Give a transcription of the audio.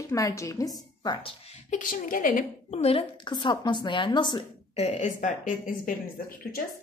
Merceğimiz vardır. Peki şimdi gelelim bunların kısaltmasına, yani nasıl ezberimizde tutacağız?